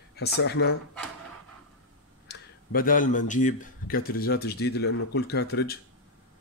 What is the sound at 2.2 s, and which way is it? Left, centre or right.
Speech, left.